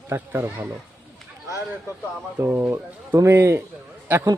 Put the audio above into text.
Doctor ভালো। তো তুমি এখন